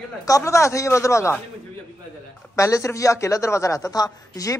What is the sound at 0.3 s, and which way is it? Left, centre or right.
A woman's voice, centre.